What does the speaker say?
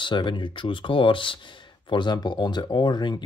When you choose colors, for example, on the O-ring,